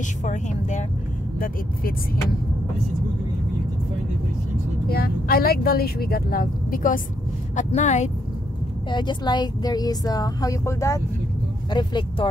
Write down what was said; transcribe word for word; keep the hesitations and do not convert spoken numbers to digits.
For him there that it fits him. Yes, it's good. We, we did find everything. So it Yeah, I like the leash we got, love, because at night, uh, just like there is uh, how you call that? Reflector. Reflector.